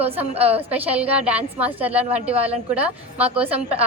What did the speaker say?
కోసం స్పెషల్గా డ్యాన్స్ మాస్టర్లను వంటి వాళ్ళని కూడా మా కోసం.